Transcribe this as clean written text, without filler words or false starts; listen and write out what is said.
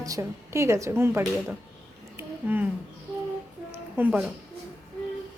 আচ্ছা ঠিক আছে, ঘুম পাড়িয়ে দাও। ঘুম পাড়াও।